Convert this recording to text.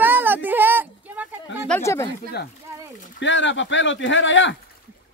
Papel o tijera. Dale, Chepe. Piedra, papel o tijera ya.